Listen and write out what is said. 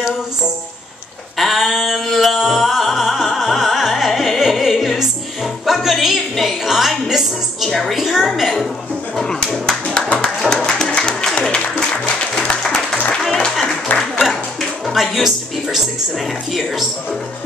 And lives. Well, good evening. I'm Mrs. Jerry Herman. I am. Well, I used to be for 6.5 years.